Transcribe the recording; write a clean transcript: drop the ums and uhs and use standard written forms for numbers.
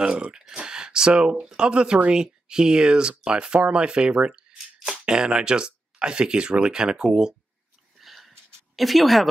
Mode. So, of the three, he is by far my favorite, and I think he's really kind of cool. If you have